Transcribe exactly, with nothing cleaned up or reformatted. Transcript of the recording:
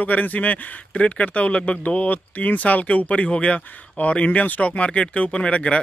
currency में trade करता हूँ लगभग दो तीन साल के ऊपर ही हो गया और Indian stock market के ऊपर मेरा